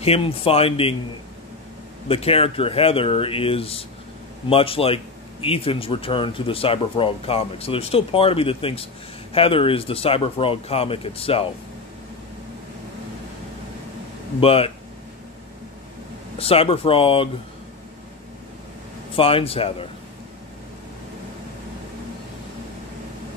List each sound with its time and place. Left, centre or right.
0.0 s speech: left
2.0 s speech: left
14.4 s speech: left
16.3 s speech: left
19.1 s speech: left